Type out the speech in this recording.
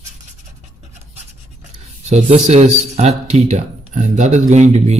So this is at theta, and that is going to be